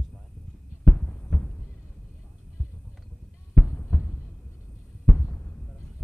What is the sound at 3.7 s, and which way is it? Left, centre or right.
Heart sounds, left.